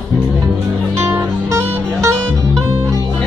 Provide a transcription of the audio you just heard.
(no speech)